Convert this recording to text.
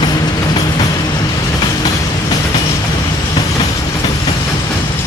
(no speech)